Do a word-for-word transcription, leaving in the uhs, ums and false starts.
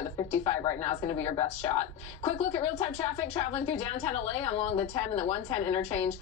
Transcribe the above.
The fifty-five right now is going to be your best shot. Quick look at real-time traffic traveling through downtown L A along the ten and the one ten interchange.